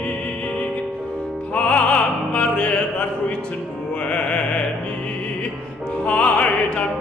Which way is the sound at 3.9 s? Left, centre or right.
Left.